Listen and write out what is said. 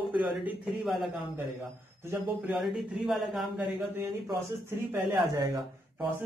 Priority 3 वाला काम करेगा। तो जब वो प्रायोरिटी 3 वाला काम करेगा तो यानी प्रोसेस 3 पहले आ जाएगा। प्रोसेस।